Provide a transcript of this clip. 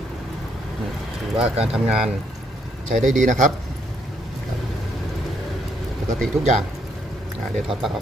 ถือว่าการทำงาน ใช้ได้ดีนะครับ ปกติทุกอย่าง เดี๋ยวถอดปลั๊กออก